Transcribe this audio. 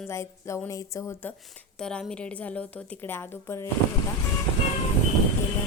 जाऊन यायचं होतं. तर आम्ही रेडी झालो होतो. तिकडे आदू पण रेडी होता आणि गेल्या.